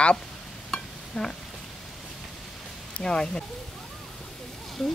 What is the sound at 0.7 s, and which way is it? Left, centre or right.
Stir, centre.